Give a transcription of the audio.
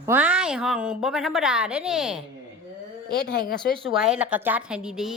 ว้าย ห้องบ่แม่นธรรมดาเด้นี่ เฮ็ดให้ก็สวยๆ แล้วก็จัดให้ดี